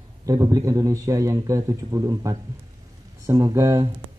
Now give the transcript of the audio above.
Republik Indonesia yang ke-74. Semoga